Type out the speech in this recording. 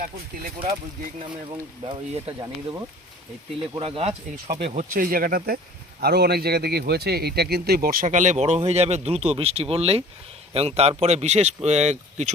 এখন তিলেকোড়া বৈজ্ঞানিক নামে এবং ইয়েটা জানিয়ে দেবো। এই তিলেকোড়া গাছ এই সবে হচ্ছে এই জায়গাটাতে, আরও অনেক জায়গা থেকে হয়েছে। এইটা কিন্তু এই বর্ষাকালে বড় হয়ে যাবে দ্রুত বৃষ্টি পড়লেই, এবং তারপরে বিশেষ কিছু।